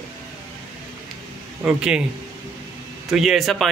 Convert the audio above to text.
Okay, तो ये ऐसा पानी।